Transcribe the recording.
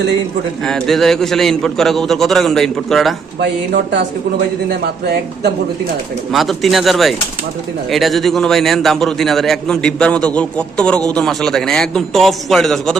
Imported. হ্যাঁ, 2021 সালে import করা কবুতর। কত রাখুন ভাই ইম্পোর্ট করাটা? ভাই, এই নটটা আজকে কোনো ভাই যদি নেয়, মাত্র একদম পড়বে 3000 টাকা। মাত্র 3000 ভাই? মাত্র 3000। এটা যদি কোনো ভাই নেন, দাম পড়বে 3000। একদম ডিব্বার মতো গোল, কত বড় কবুতর মাশাআল্লাহ দেখেন, একদম টপ কোয়ালিটি। কত?